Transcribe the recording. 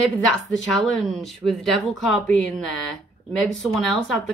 Maybe that's the challenge with the Devil card being there. Maybe someone else had the